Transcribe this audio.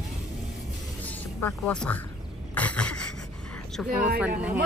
الشباك وسخ. شوفوا وصلنا.